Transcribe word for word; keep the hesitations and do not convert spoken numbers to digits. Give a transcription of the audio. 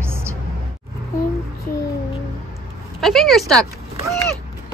Thank you. My finger's stuck.